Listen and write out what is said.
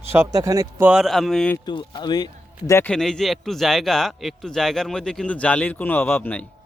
সপ্তাহখানেক পর আমি দেখেন এই যে একটু জায়গার মধ্যে কিন্তু জালির কোনো অভাব নাই।